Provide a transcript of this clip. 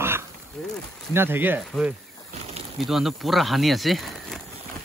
Ena thake? Hoi. Etu khan toh pura hani ase.